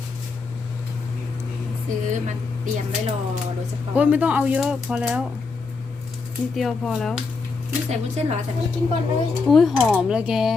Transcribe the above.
ซื้อมาเตรียมไว้รอโดยเฉพาะ โอ้ยไม่ต้องเอาเยอะพอแล้วนิดเดียวพอแล้ว ไม่ใส่วุ้นเส้นเหรอแต่ไม่กินก่อนเลย อุ้ยหอมเลยแก